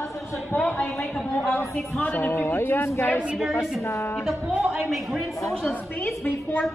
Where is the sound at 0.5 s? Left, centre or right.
Left.